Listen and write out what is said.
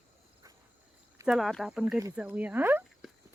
चला, आता आपण घरी जाऊया हा.